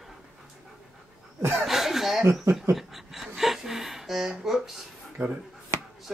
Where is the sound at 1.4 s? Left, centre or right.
Right.